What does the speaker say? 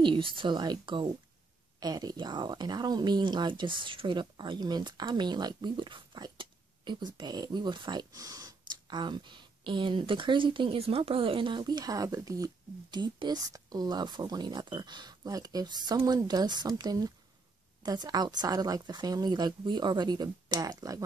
Used to like go at it, y'all. And I don't mean like just straight up arguments. I mean like we would fight. It was bad. We would fight. And the crazy thing is my brother and I, we have the deepest love for one another. Like if someone does something that's outside of like the family, like we are ready to bat. Like